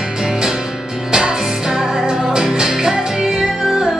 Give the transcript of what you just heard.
I smile 'cause of you.